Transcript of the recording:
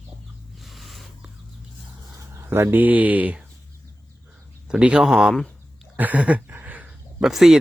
สวัสดี สวัสดีข้าวหอม เป๊ปซี่